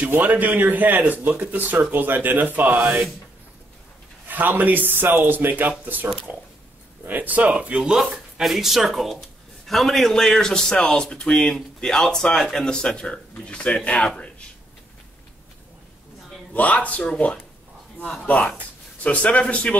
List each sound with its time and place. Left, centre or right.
0.2 s a man's voice: right
4.3 s a man's voice: right
7.1 s a man's voice: right
8.0 s a man's voice: centre
16.5 s a man's voice: left
18.2 s a man's voice: left